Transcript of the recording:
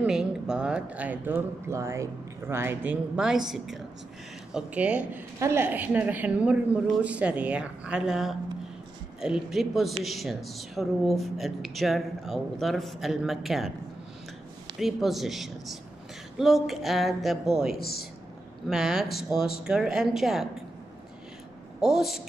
But I don't like riding bicycles. Okay، هلا احنا رح نمر مرور سريع على ال prepositions، حروف الجر أو ظرف المكان. Prepositions. Look at the boys, Max, Oscar and Jack. Oscar.